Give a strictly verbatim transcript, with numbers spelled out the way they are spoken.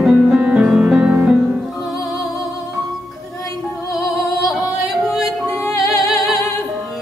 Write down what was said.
How could I know I would never?